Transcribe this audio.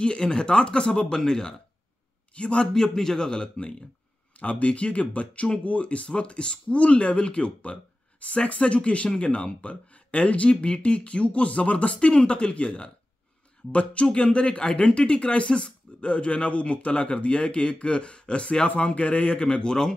ये इन्हितात का सबब बनने जा रहा है। ये बात भी अपनी जगह गलत नहीं है। आप देखिए कि बच्चों को इस वक्त स्कूल लेवल के ऊपर सेक्स एजुकेशन के नाम पर LGBTQ को जबरदस्ती मुंतकिल किया जा रहा है। बच्चों के अंदर एक आइडेंटिटी क्राइसिस जो है ना वो मुब्तला कर दिया है कि एक सियाह फाम कह रहे हैं कि मैं गोरा हूं।